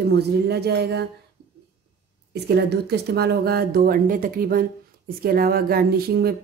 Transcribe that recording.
Mozzarella जाएगा। इसके अलावा दूध का इस्तेमाल होगा, 2 अंडे तकरीबन। इसके अलावा गार्निशिंग में।